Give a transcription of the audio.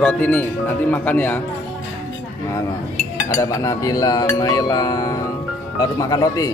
Roti nih, nanti makan ya. Nah, ada Mbak Nabila, Maila, baru makan roti.